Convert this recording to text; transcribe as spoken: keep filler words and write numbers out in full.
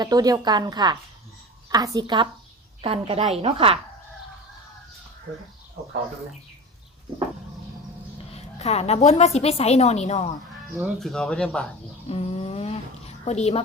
ตัวเดียวกันค่ะ อาจสิกลับกันก็ได้เนาะค่ะ เอาเขาตรงนี้ ค่ะนาบนว่าสิไปไสนอนี่นอ เออสิเขาไปในบ้านอยู่ อืมพอดีมา